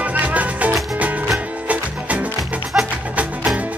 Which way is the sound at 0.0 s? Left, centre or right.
Right.